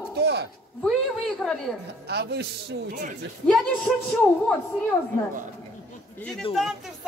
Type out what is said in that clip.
Кто? Вы выиграли. А вы шутите. Я не шучу, вот, серьезно. Иду.